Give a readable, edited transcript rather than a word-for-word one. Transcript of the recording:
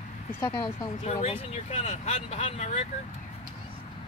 He's talking on his phone with one of them. Is there a reason you're kind of hiding behind my wrecker?